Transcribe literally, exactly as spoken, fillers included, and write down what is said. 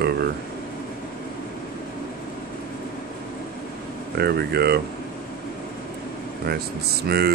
Over. There we go. Nice and smooth.